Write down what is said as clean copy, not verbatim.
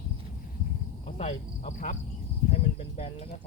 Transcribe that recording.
เอาใส่เอาพับให้มันเป็นแบนๆแล้วก็